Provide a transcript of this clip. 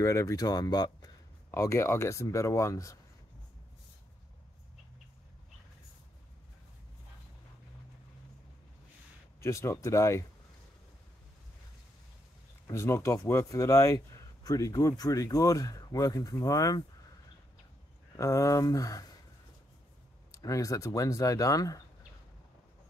Every time, but I'll get some better ones. Just not today. Just knocked off work for the day. Pretty good, pretty good. Working from home. I guess that's a Wednesday done.